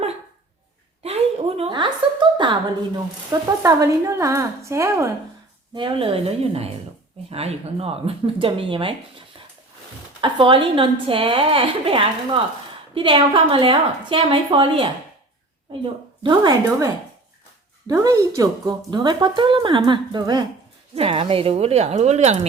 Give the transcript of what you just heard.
Dai, uno. Ah, sotto tavolino. Sotto tavolino là. C'è แล้วเลยแล้วอยู่ไหนลูกไปหาอยู่ข้างนอก มันจะมีไหมอ่ะ Fuori non c'è ไปหาข้างนอก พี่แดงเข้ามาแล้ว ใช่ไหม fuori อ่ะไม่รู้ Dov'è, dov'è, dov'è il gioco? Dove porto la mamma? Dov'è? หาไม่รู้เรื่องรู้เรื่อง.